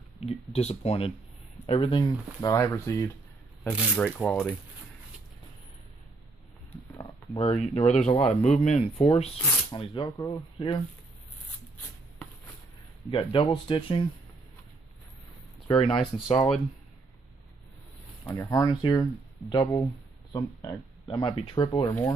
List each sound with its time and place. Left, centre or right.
0.2 s speech: left
3.7 s speech: centre
7.3 s speech: left
13.1 s speech: left
15.7 s speech: left
16.3 s speech: centre
18.2 s speech: centre